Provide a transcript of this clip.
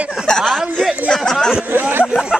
I'm getting you.